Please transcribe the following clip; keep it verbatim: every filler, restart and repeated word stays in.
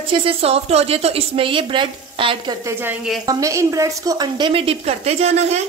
अच्छे से सॉफ्ट हो जाए तो इसमें ये ब्रेड ऐड करते जाएंगे। हमने इन ब्रेड्स को अंडे में डिप करते जाना है।